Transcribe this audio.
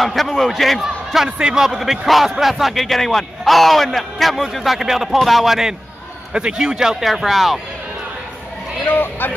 Kevin Wu, James trying to save him up with a big cross, but that's not going to get anyone. Oh, and Kevin Wu's just not going to be able to pull that one in. That's a huge out there for Al. You know, I'm